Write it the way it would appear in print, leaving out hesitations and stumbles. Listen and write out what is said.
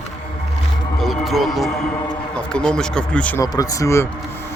Електронну. Автономочка включена, працює.